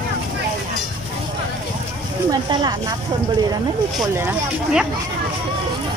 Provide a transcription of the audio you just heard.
เหมือนตลาดนัดชลบุรีแล้วไม่มีคนเลยนะเงียบ